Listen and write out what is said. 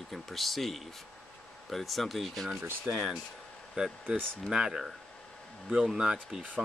You can perceive, but it's something you can understand, that this matter will not be